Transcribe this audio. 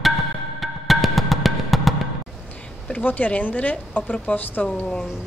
Per Vuoti a rendere ho proposto